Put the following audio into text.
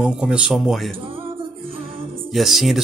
Começou a morrer. E assim eles